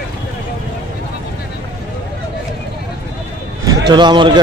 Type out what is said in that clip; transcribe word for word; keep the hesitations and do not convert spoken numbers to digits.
এটা হলো আমার।